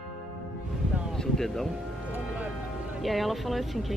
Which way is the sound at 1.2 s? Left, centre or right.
Centre.